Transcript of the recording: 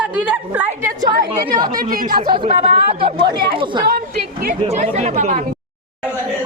Direct ফ্লাইটে 6 দিনেও তুই ঠিক আছিস বাবা, তোর বডি একদম ঠিক, কিচ্ছু হয়েছে না বাবা।